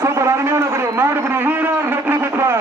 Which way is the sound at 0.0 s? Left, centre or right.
Right.